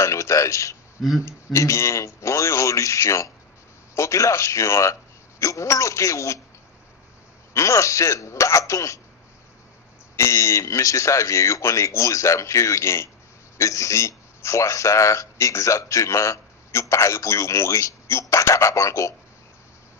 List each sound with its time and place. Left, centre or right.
0.0 s a sound: left
1.2 s speech: left
7.5 s speech: left
10.1 s speech: left